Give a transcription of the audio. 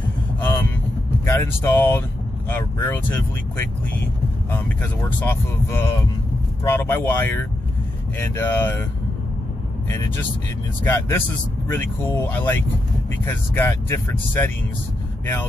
Got installed relatively quickly because it works off of throttle by wire, and it's got, this is really cool. I like because it's got different settings. Now.